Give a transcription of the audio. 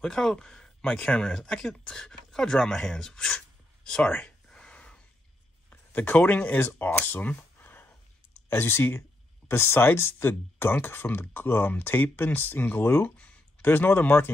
Look how my camera is. Look how dry my hands. Sorry. The coating is awesome. As you see, besides the gunk from the tape and glue, there's no other marking.